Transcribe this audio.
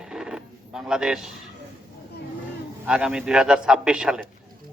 বাংলাদেশ আগামী 2026 সালে।